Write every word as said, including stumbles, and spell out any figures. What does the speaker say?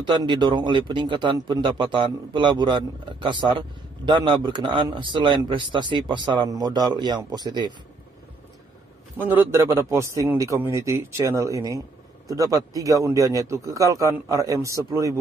Didorong oleh peningkatan pendapatan pelaburan kasar dana berkenaan selain prestasi pasaran modal yang positif. Menurut daripada posting di community channel ini, terdapat tiga undian, iaitu kekalkan R M sepuluh ribu.